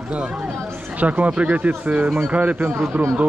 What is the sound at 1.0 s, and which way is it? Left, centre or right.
A man's voice, right.